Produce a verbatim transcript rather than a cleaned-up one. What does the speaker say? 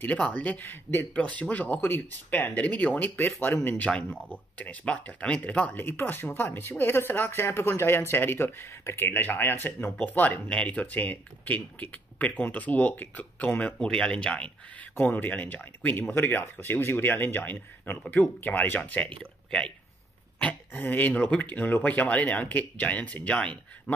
Le palle del prossimo gioco di spendere milioni per fare un engine nuovo. Te ne sbatti altamente le palle. Il prossimo Farming Simulator sarà sempre con Giants Editor, perché la Giants non può fare un editor se, che, che, per conto suo che, come Unreal Engine, con Unreal Engine. Quindi il motore grafico, se usi Unreal Engine, non lo puoi più chiamare Giants Editor, ok? Eh, e non lo puoi, non lo puoi chiamare neanche Giants Engine, ma